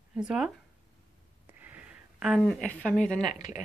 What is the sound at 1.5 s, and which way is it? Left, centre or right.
Speech, centre.